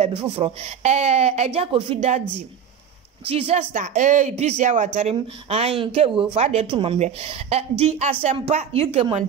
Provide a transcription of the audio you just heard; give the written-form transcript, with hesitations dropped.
Baabi foforɔ. Ɛgya Kofi Daddy Chichester, ee, pisia watare mu ayi nkewuo fa adeɛ to mam hwɛ. Di Asɛmpa UK.